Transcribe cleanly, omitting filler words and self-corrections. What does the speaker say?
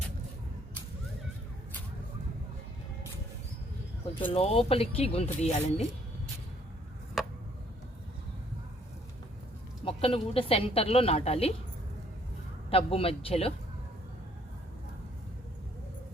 కొంచెం లోపలికి గుంత తీయాలండి. మొక్కను కూడా సెంటర్లో నాటాలి, టబ్బు మధ్యలో.